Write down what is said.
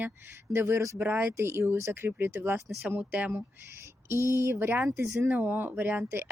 де ви розбираєте і закріплюєте власне саму тему. І варіанти ЗНО, варіанти.